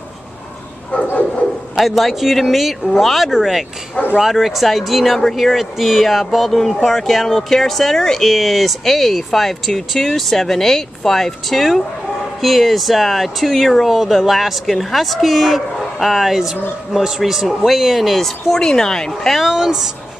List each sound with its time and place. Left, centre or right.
0.9 s a sound: left
1.8 s speech: centre
19.3 s speech: centre